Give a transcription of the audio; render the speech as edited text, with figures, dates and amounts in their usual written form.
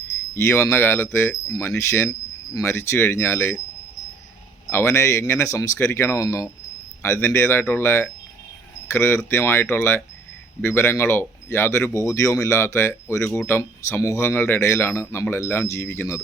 ഈ വന്ന കാലത്ത് മനുഷ്യൻ മരിച്ചു കഴിഞ്ഞാൽ അവനെ എങ്ങനെ സംസ്കരിക്കണമെന്നോ അതിന്റേതായിട്ടുള്ള കൃത്യമായിട്ടുള്ള വിവരങ്ങളോ യാതൊരു ബോധ്യവുമില്ലാത്ത ഒരു കൂട്ടം സമൂഹങ്ങളുടെ ഇടയിലാണ് നമ്മളെല്ലാം ജീവിക്കുന്നത്.